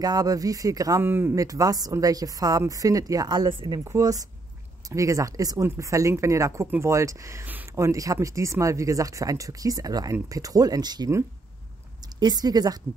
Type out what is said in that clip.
Wie viel Gramm mit was und welche Farben findet ihr alles in dem Kurs. Wie gesagt, ist unten verlinkt, wenn ihr da gucken wollt. Und ich habe mich diesmal, wie gesagt, für ein Türkis oder ein Petrol entschieden. Ist, wie gesagt, ein